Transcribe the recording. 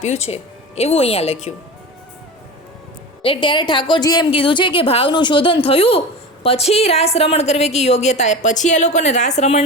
આપ્યું છે એવું અહીંયા લખ્યું. એટલે ત્યારે ઠાકોરજીએ એમ કીધું છે કે ભાવનું શોધન થયું પછી રાસ રમણ કરવે કી યોગ્યતા, પછી એ લોકોને રાસ રમણ.